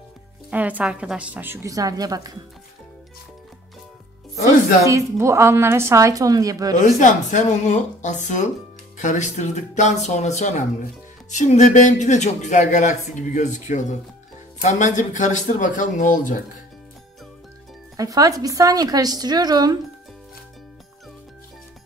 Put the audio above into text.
Evet arkadaşlar, şu güzelliğe bakın. Özlem. Siz bu anlara şahit olun diye böyle. Özlem, sen onu asıl karıştırdıktan sonrası önemli. Şimdi benimki de çok güzel galaksi gibi gözüküyordu. Sen bence bir karıştır bakalım ne olacak. Ay Fatih, bir saniye karıştırıyorum.